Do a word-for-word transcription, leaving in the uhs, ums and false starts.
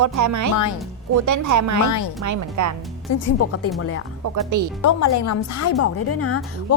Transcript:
แพ้ไหม ไม่ กลูเตนแพ้ไหม ไม่ ไม่เหมือนกัน จริงๆ ปกติหมดเลยอะ ปกติ โรคมะเร็งลำไส้บอกได้ด้วยนะว่า